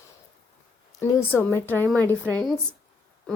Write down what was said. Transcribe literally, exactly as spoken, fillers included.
ನೀವು ಸಹ ಒಮ್ಮೆ ಟ್ರೈ ಮಾಡಿ ಫ್ರೆಂಡ್ಸ್.